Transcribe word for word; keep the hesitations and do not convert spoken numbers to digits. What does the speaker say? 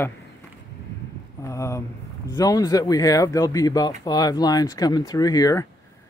Um, zones that we have, there'll be about five lines coming through here.